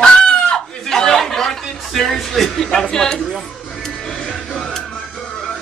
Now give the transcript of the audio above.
Is it really worth it? Seriously? Not as much as real.